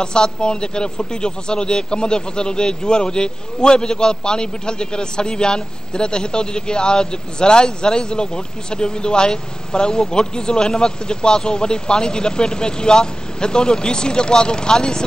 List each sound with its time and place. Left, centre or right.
0.0 s speech: centre